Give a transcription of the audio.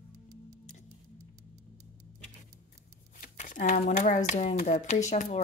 Whenever I was doing the pre-shuffle